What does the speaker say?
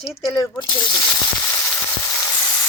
তেলের উপর ছেড়ে দেবো।